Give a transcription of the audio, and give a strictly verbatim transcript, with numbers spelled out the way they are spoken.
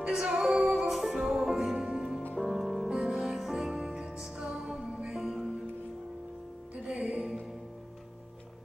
Is overflowing, and I think it's gonna rain today.